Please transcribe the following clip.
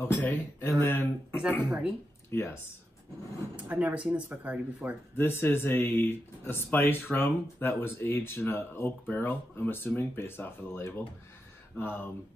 Okay, and then... Is that Bacardi? Yes. I've never seen this Bacardi before. This is a spiced rum that was aged in an oak barrel, I'm assuming, based off of the label.